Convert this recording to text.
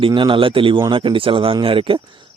நல்லா தெளிவான கண்டிஷனில் தாங்க இருக்குது.